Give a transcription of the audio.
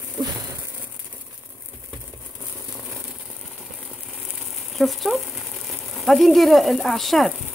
شفتوا؟ غادي ندير الأعشاب.